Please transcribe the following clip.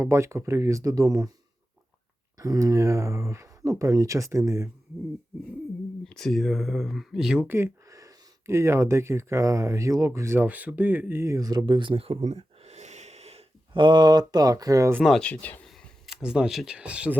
Батько привіз додому, ну, певні частини ці гілки. І я декілька гілок взяв сюди і зробив з них руни. Так, значить,